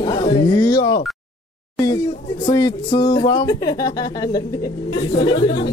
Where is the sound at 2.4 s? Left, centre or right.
Centre.